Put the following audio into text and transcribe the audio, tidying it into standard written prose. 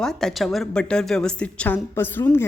त्याच्यावर बटर व्यवस्थित छान पसरून घ्यायचं.